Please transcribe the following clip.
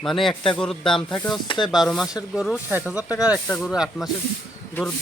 মানে একটা গরুর দাম থাকে হচ্ছে 12 মাসের গরু 60,000 টাকা, আর একটা গরু 8 মাসের গরুর।